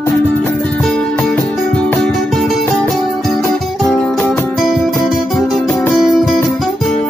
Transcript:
(no speech)